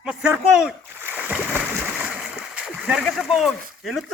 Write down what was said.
আমার স্যার কই? স্যার গেছে কই? এনে তো।